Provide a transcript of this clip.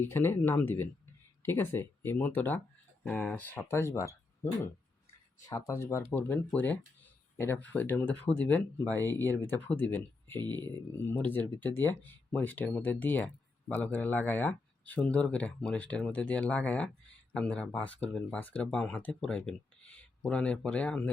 এখানে নাম দিবেন, ঠিক আছে? এই মন্ত্রটা 27 বার, 27 বার পড়বেন, পড়ে এটার মধ্যে ফু দিবেন বা এই ইয়ের ভিতরে ফু দিবেন, এই মরিচের ভিতরে দিয়ে মরিচটার মধ্যে দিয়ে ভালো করে লাগায়া, সুন্দর করে মরিচটার মধ্যে দিয়ে লাগায়া আপনারা বাস করবেন। বাস করে বাম হাতে পুরাইবেন। পুরানোর পরে আপনার।